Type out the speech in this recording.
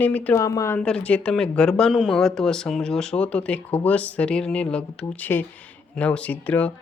મિત્રો, આમાં અંદર જે તમે ગરબાનું મહત્ત્વ સમજો છો તો તે ખૂબ જ શરીરને લગતું છે. નવછિદ્ર.